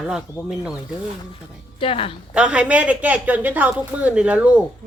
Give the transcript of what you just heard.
500ก็บ่แม่นน้อยเด้อสบาย จ้า ก็ให้แม่ได้แก้จนจนเท่าทุกมื้อนี่ละลูก